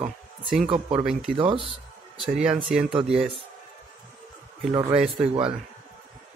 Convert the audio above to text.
5 por 22 serían 110. Y lo resto igual.